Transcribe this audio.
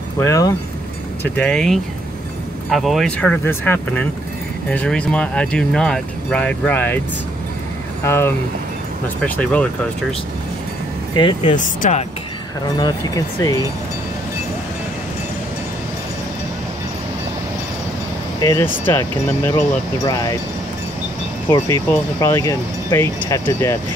Well, today, I've always heard of this happening, and there's a reason why I do not ride rides, especially roller coasters. It is stuck. I don't know if you can see. It is stuck in the middle of the ride. Poor people, they're probably getting baked half to death.